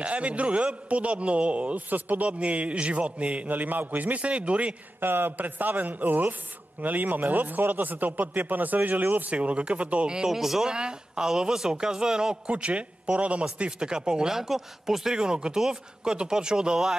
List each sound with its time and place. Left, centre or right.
0.0 s a man's voice: right
1.9 s a man's voice: right
2.2 s a man's voice: right
3.4 s a man's voice: right
4.2 s a man's voice: right
5.4 s a man's voice: right
9.3 s a man's voice: right
10.0 s speech: right
10.3 s speech: centre
10.6 s speech: right
12.4 s a man's voice: right
13.7 s speech: right
14.3 s speech: centre
15.1 s speech: right